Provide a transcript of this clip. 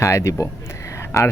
খাইয়ে দিব। আর।